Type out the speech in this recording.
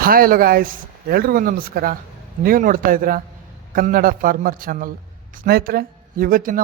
Hi hello guys, ಎಲ್ರಿಗೂ ನಮಸ್ಕಾರ. ನೀವು ನೋಡ್ತಾ ಇದ್ದೀರಾ ಕನ್ನಡ ಫಾರ್ಮರ್ ಚಾನಲ್. ಸ್ನೇಹಿತರೆ, ಇವತ್ತಿನ